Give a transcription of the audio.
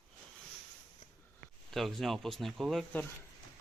Так, зняв впускний колектор.